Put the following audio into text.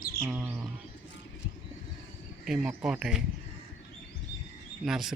ఈ మొక్క ఒకటి నర్సరీ.